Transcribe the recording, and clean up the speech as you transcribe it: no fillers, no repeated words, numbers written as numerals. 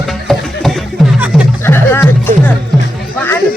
பாட்டு.